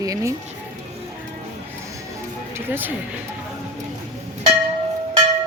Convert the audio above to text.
দিয়ে নিই, ঠিক আছে।